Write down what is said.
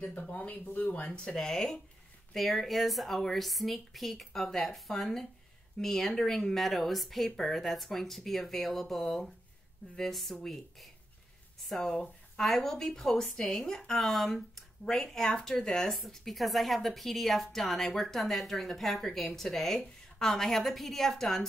Did the Balmy Blue one today. There is our sneak peek of that fun Meandering Meadows paper that's going to be available this week. So I will be posting right after this because I have the PDF done. I worked on that during the Packer game today. I have the PDF done.